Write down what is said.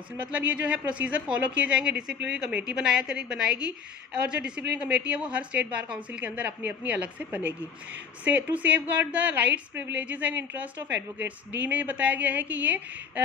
मतलब ये जो है प्रोसीजर फॉलो किए जाएंगे, डिसिप्लिनरी कमेटी बनाएगी और जो डिसिप्लिनरी कमेटी है वो हर state bar council के अंदर अपनी अपनी अलग से बनेगी। To safeguard the rights, privileges and interest of advocates, D में ये बताया गया है कि ये